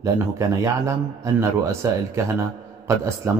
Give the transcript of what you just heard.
لأنه كان يعلم أن رؤساء الكهنة قد أسلموه.